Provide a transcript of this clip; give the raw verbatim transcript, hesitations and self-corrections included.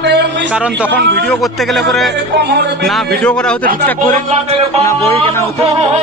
কারণ তখন ভিডিও করতে গেলে পরে না ভিডিও করা হতো ঠিকঠাক করে, না বই কেনা হতো।